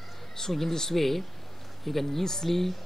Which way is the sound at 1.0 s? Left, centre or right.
Centre.